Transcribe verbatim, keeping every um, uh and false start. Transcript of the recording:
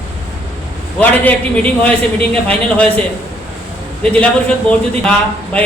গুয়াহাটিতে একটি মিটিং হয়েছে, মিটিংয়ে ফাইনাল হয়েছে যে জেলা পরিষদ বোর্ড যদি বা।